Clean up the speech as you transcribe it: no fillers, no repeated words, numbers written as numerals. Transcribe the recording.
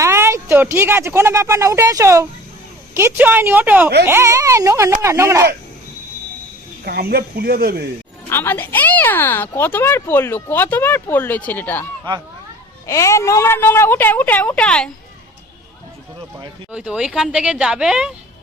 এই তো ঠিক আছে, কোনো ব্যাপার না, উঠে এসো, কিচ্ছু হয়নি, ওঠো। এ নোংরা নোংরা নোংরা। কামড়ে ফুলিয়ে দেবে। আমাদের এই কতবার পড়লো, কতবার পড়লো ছেলেটা। এ নোংরা নোংরা, উঠায় উঠায় উঠায়। ওই তো ওইখান থেকে যাবে।